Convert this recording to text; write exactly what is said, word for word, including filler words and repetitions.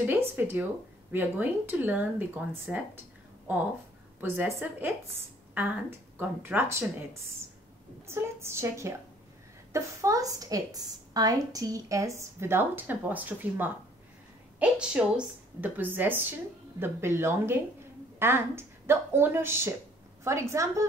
Today's video, we are going to learn the concept of possessive its and contraction its. So let's check here. The first its, I T S without an apostrophe mark. It shows the possession, the belonging and the ownership. For example,